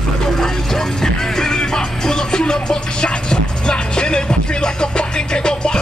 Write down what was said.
Pull up, shoot up, buck shot. And they watch me like a fucking cable.